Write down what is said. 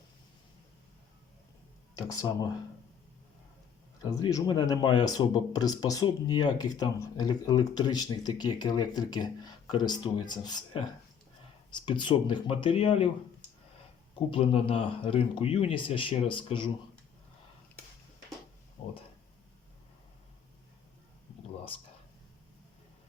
Так само розріжу. У мене немає особо приспособ ніяких там електричних, такі як електрики користуються. Все з підсобних матеріалів. Куплено на ринку Юніс, я ще раз скажу. От. Будь ласка.